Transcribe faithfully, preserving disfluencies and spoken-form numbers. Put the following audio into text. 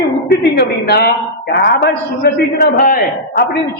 விட்டுட்டீங்க அப்படின்னா, "क्या भाई, सुन्ना सीखना भाई" அப்படின்னு.